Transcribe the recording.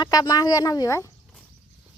กลับมาเฮือนเฮาอยู่ไว้